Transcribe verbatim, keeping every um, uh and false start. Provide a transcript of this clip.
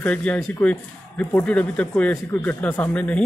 या ऐसी कोई रिपोर्टेड अभी तक कोई ऐसी कोई घटना सामने नहीं।